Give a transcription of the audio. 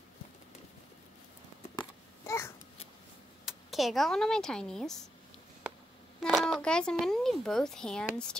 Okay, I got one of my tinies. Now, guys, I'm going to need both hands to